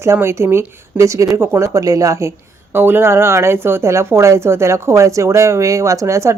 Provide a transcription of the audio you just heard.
असल्यामुळे इथे मी desiccated coconut वापरलेलं आहे. ओलं नारळ आणायचं, त्याला फोडायचं, त्याला खवायचं, एवढा वेळ वाचवण्यासाठी.